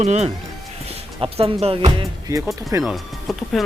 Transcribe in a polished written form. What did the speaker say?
는 앞선박의 뒤에 쿼터 패널.